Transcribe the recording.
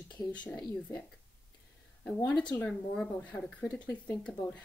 Education at UVic. I wanted to learn more about how to critically think about